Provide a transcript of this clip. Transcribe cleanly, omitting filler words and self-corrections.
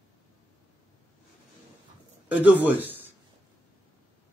Edo Voice.